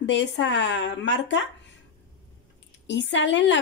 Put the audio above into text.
De esa marca. Y salen, la